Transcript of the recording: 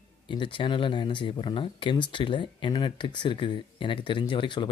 இந்த சேனலில் நான் என்ன செய்ய போகிறேன்னா, கெமிஸ்ட்ரியில் என்னென்ன ட்ரிக்ஸ் இருக்குது எனக்கு தெரிஞ்ச வரைக்கும் சொல்ல.